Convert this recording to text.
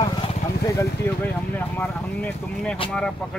हमसे गलती हो गई, हमने तुमने हमारा पकड़।